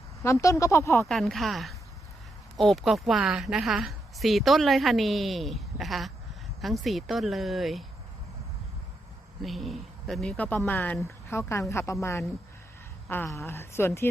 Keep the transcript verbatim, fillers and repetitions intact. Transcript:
ลำต้นก็พอๆกันค่ะ โอบกว่าๆนะคะสี่ต้นเลยค่ะนี่นะคะ ทั้งสี่ต้นเลย นี่ตัวนี้ก็ประมาณเท่ากันค่ะประมาณ อ่าส่วนที่